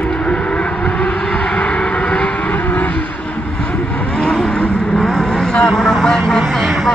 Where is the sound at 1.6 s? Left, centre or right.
Centre.